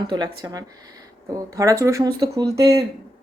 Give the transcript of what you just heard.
লাগছে আমার। তো ধরাচুরো সমস্ত খুলতে।